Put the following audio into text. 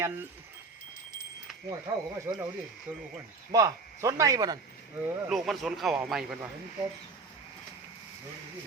น หัวเข้าก็มาสวนเอาดิตัวลูกมัน บ่สนไหมบ่นั่น เออ ลูกมันสนเข้าเอาไหมเพิ่นว่า เห็นกบ